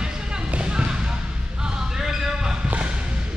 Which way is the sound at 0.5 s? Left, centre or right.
Right.